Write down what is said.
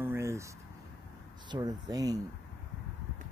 Sort of thing.